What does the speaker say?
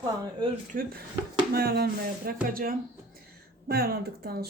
Kapağını örtüp mayalanmaya bırakacağım. Mayalandıktan